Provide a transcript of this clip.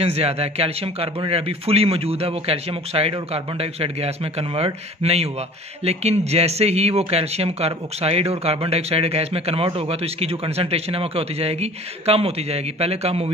ज़्यादा है। Calcium carbonate अभी फुली मौजूद है, वो कैल्शियम ऑक्साइड और carbon dioxide gas में कन्वर्ट नहीं हुआ, लेकिन जैसे ही वो कैल्शियम ऑक्साइड और carbon dioxide gas में कन्वर्ट होगा तो इसकी जो कंसंट्रेशन है वो क्या होती जाएगी, कम होती जाएगी। पहले कम हुई।